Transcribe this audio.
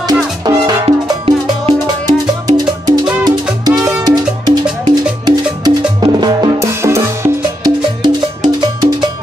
(no speech)